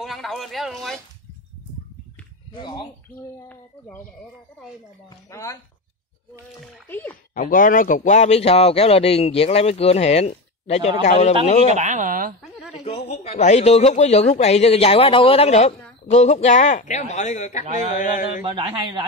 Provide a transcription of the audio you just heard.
Nâng đầu lên kéo luôn đi. Gọn. Không có nói cục quá biết sao, kéo lên đi, việc lấy mấy cưa nó hiện để cho nó cao lên bằng nước. Vậy tôi khúc cái vượt khúc này dài quá đâu có tấn được. Cưa khúc ra. Kéo bò đi rồi cắt đi rồi. Đại hai.